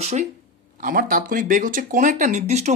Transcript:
অবশ্যই আমার তাৎক্ষণিক বেগ হচ্ছে কোনো একটা নির্দিষ্ট।